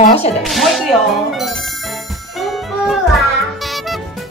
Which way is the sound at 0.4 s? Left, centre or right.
Centre.